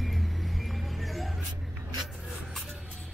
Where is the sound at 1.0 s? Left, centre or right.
Centre.